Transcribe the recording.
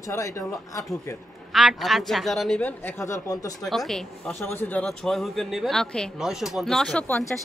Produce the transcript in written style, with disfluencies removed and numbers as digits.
ছাড়া এটা হলো 8 হুকের। 8, আচ্ছা। যারা নেবেন 1050 টাকা। পাশাপাশি যারা 6 হুকের নেবেন 950 950।